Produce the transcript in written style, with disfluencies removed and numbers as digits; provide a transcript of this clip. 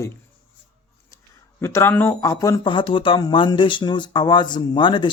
मित्रांनो, आपण पाहत होता माणदेश न्यूज, आवाज माणदेश.